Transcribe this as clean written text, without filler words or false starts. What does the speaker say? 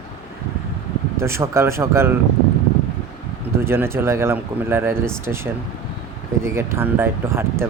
তো সকাল সকাল দুজনে চলে গেলাম কুমিল্লা রেল স্টেশন। ওইদিকে ঠান্ডা, একটু হাঁটতে।